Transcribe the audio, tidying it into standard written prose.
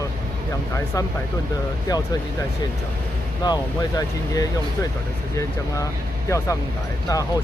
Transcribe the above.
2台300吨的吊车已经在现场，那我们会在今天用最短的时间将它吊上来。那后。